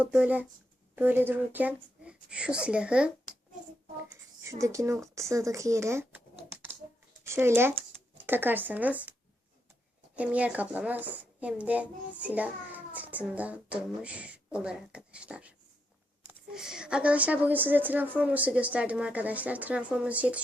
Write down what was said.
Böyle böyle dururken şu silahı şuradaki noktadaki yere şöyle takarsanız hem yer kaplamaz hem de silah sırtında durmuş olur arkadaşlar. Arkadaşlar, bugün size Transformers'ı gösterdim arkadaşlar. Transformers.